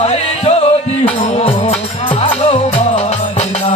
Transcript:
যদি ভালোবাসে না।